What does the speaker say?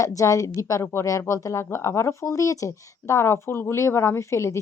যায় দীপার উপরে আর বলতে লাগলো, আবারও ফুল দিয়েছে, দাঁড়াও ফুলগুলি এবার আমি ফেলে দিচ্ছি।